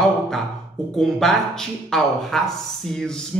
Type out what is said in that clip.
Pauta o combate ao racismo.